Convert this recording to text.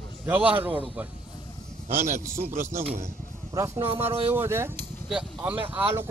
Jawahar road ઉપર. હા, ને શું પ્રશ્ન શું હે? પ્રશ્ન અમારો એવો છે કે અમે આ લોકો.